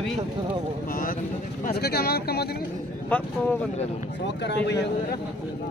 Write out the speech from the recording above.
इसका क्या मांग कमा देंगे? वो बंद करो।